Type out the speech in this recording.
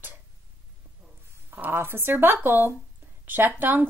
Officer Buckle checked on